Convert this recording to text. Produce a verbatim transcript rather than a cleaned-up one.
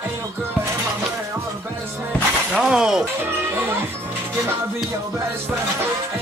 No! Can I be your best friend?